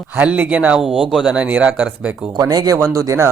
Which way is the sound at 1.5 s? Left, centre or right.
Right.